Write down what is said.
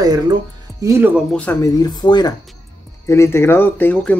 Y lo vamos a medir fuera. El integrado tengo que